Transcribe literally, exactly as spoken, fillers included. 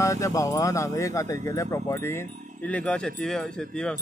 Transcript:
त्या भावान हांगा एक तेगेल्या प्रॉपर्टीन इलिगल शेती शेती.